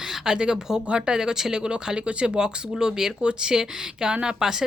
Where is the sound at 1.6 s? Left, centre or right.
Right.